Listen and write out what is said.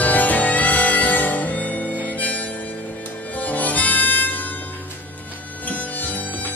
(no speech)